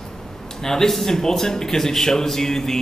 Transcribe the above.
Now this is important because it shows you the